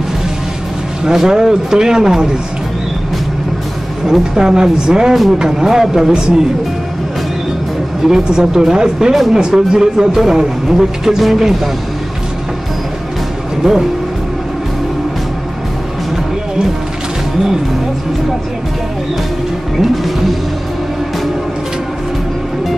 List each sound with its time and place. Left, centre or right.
1.0 s speech: centre
4.1 s speech: centre
6.1 s speech: right
8.1 s speech: centre
9.1 s speech: centre
9.4 s speech: centre
13.6 s speech: centre